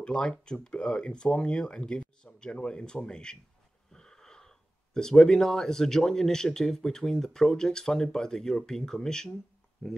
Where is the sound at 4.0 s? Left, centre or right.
Centre.